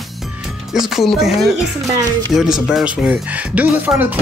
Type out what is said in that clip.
It's a cool looking hat. We get some batteries. Yeah, we need some batteries for that. Dude, let's find a cool.